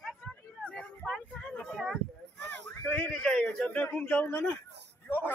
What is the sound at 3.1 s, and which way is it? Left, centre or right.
A man's voice, centre.